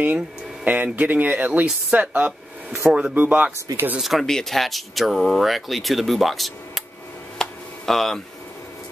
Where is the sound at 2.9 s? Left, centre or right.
Centre.